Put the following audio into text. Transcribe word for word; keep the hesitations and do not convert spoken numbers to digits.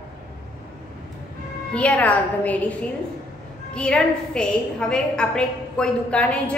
Here are the medicines, Kiran says. હવે આપણે કોઈ દુકાને.